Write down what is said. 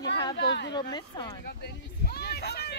You have those little mitts on.